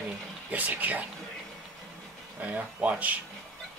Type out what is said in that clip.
Yes, I can. Yeah, watch.